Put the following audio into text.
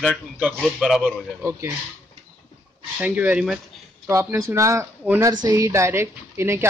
That उनका growth बराबर हो जाएगा। Okay, thank you very much. तो आपने सुना ओनर से ही डायरेक्ट इन्हें क्या।